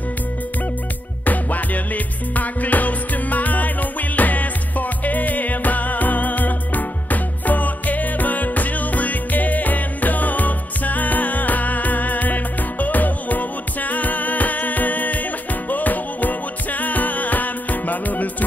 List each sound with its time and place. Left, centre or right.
1.2 s music: left